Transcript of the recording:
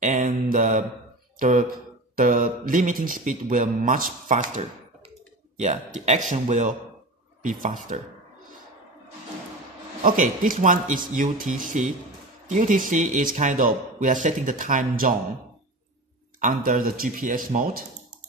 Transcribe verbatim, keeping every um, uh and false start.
And uh, the, the limiting speed will much faster. Yeah, the action will be faster. Okay, this one is U T C. The U T C is kind of, we are setting the time zone under the G P S mode.